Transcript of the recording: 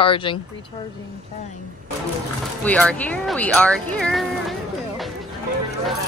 Charging. Recharging, trying. We are here, we are here.